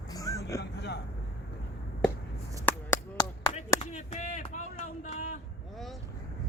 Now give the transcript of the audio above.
김준석 2강 타자. 백 조심해, 백. 파울 나온다.